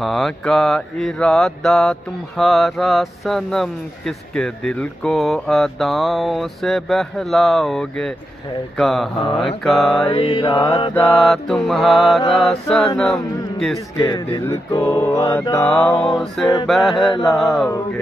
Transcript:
कहाँ का इरादा तुम्हारा सनम, किसके दिल को अदाओं से बहलाओगे। कहाँ का इरादा तुम्हारा सनम, किसके दिल को अदाओं से बहलाओगे।